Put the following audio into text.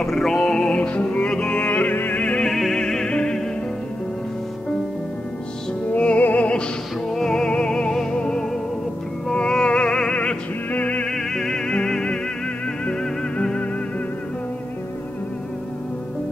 Branche de rive, son chant plaintif.